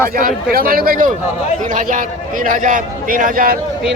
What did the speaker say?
3000, 3000, 3000, 3000, 3।